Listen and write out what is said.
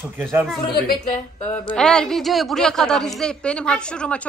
Çok yaşar mısın Dur dur bebeğim? bekle. Baba böyle. Eğer videoyu buraya kadar izleyip benim hapşuruğuma çok